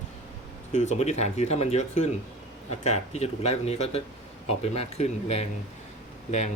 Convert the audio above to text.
คือสมมติฐานคือถ้ามันเยอะขึ้น อากาศที่จะถูกไล่ตรงนี้ก็จะออกไปมากขึ้น แรง